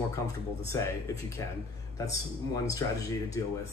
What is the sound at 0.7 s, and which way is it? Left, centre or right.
Speech, centre.